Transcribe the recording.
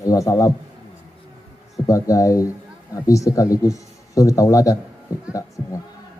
Wasallam sebagai nabi sekaligus suri tauladan untuk kita semua.